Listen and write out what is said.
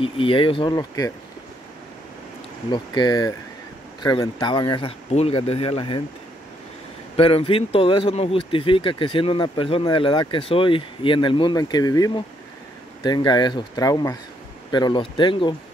Y ellos son los que reventaban esas pulgas, decía la gente. Pero en fin, todo eso no justifica que siendo una persona de la edad que soy y en el mundo en que vivimos, tenga esos traumas. Pero los tengo.